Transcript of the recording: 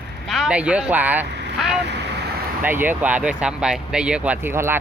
ได้เยอะกว่า ได้เยอะกว่าด้วยซ้ำไป ได้เยอะกว่าที่เขาราด